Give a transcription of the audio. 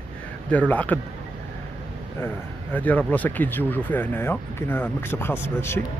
داروا العقد. هذه راه بلاصة كيتزوجوا فيها هنايا، كاين مكتب خاص بهذا الشيء.